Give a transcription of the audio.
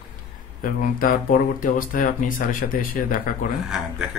এবং তার পরবর্তী অবস্থায় আপনি স্যারের সাথে এসে দেখা করেন? হ্যাঁ, দেখা।